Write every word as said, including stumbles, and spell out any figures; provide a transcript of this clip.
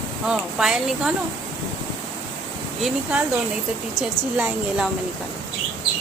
हाँ पायल निकालो, ये निकाल दो, नहीं तो टीचर चिल्लाएंगे। लाओ मैं निकालो।